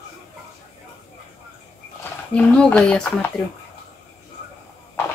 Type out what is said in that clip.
Немного, я смотрю.